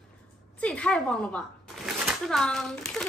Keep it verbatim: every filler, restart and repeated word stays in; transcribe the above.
这也太棒了吧！这张这个。